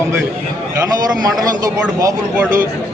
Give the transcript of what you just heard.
ఉంది. గన్నవరం మండలంతో పాటు బాపులపాడు,